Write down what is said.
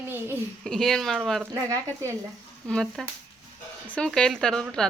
ಏನು ಮಾಡಬಾರ್ದು? ನಗಾಕತಿ ಅಲ್ಲ. ಮತ್ತು ಸುಮ್ಮ ಕೈಲಿ ತರದ್ಬಿಟ್ರೆ.